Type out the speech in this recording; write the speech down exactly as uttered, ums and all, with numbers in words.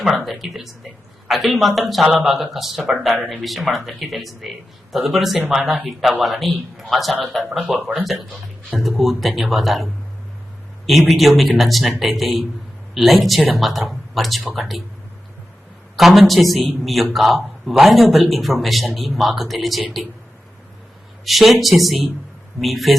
మనందరికీ తెలిసిందే. అఖిల్ మాత్రం చాలా బాగా కష్టపడ్డాడనే విషయం మనందరికీ తెలిసిందే. తదుపరి సినిమా అయినా హిట్ అవ్వాలని మా ఛానల్ తరపున కోరుకోవడం జరుగుతుంది. అందుకు ధన్యవాదాలు. ఈ వీడియో మీకు నచ్చినట్టయితే లైక్ చేయడం మాత్రం మర్చిపోకండి. కామెంట్ చేసి మీ యొక్క వాల్యుయబుల్ ఇన్ఫర్మేషన్ని మాకు తెలియజేయండి. షేర్ చేసి మీ ఫేస్.